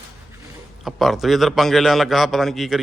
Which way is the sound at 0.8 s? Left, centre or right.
Centre.